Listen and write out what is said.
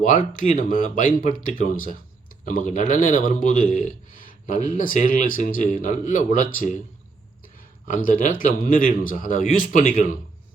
வாழ்க்கையை நம்ம பயன்படுத்திக்கணும் சார். நமக்கு நல்ல நேரம் வரும்போது நல்ல செயல்களை செஞ்சு நல்லா உழைச்சி அந்த நேரத்தில் முன்னேறிடணும் சார். அதை யூஸ் பண்ணிக்கணும்.